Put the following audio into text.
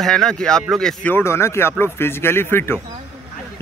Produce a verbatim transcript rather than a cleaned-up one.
है ना कि आप लोग एश्योर्ड हो ना कि आप लोग फिजिकली फिट हो।